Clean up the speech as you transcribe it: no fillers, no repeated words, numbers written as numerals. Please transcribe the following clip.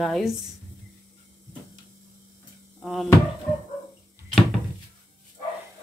Guys.